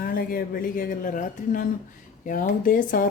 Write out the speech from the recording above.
ನಾಳೆಗೆ ಬೆಳಿಗ್ಗೆಗೆಲ್ಲ ರಾತ್ರಿ ನಾನು ಯಾವುದೇ ಸಾರು.